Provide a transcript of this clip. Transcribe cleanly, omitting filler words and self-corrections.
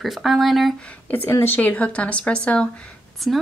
Eyeliner. It's in the shade Hooked on Espresso. It's not